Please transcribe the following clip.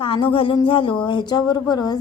कानो घालून झालो, ह्याच्याबरोबरच.